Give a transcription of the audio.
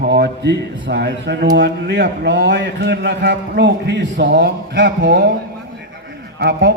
พอจิสายสนวนเรียบร้อยขึ้นแล้วครับ ลูกที่สองครับผม ปรบ